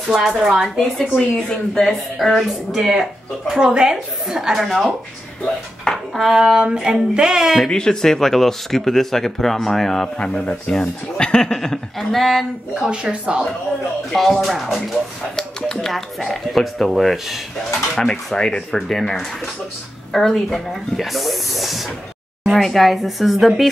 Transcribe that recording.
Slather on, basically using this Herbes de Provence, I don't know. And then maybe you should save like a little scoop of this so I can put it on my prime rib at the end. And then kosher salt all around. And that's it. Looks delish. I'm excited for dinner. Early dinner. Yes. All right, guys, this is the beef.